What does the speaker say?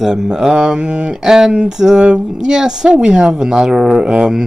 Them. Yeah, so we have another